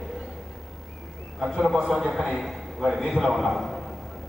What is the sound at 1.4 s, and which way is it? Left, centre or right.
A man's voice, centre.